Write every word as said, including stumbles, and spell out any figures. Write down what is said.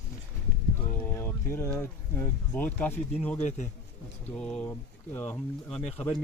तो फिर बहुत काफ़ी दिन हो गए थे, तो हम हमें खबर।